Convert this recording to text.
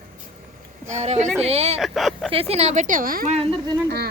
చేసి నా పెట్టావా? అందరు తినండి.